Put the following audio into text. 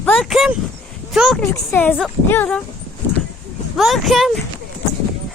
Bakın, çok yükseğe zıplıyorum. Bakın.